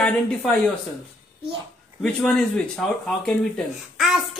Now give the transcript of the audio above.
Identify yourself. Yeah. Which one is which? How can we tell? Ask.